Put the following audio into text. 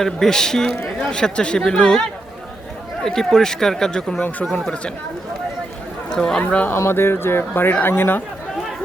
বেশি স্বেচ্ছাসেবী লোক এটি পরিষ্কার কার্যক্রমে অংশগ্রহণ করেছেন। তো আমরা আমাদের যে বাড়ির আঙিনা।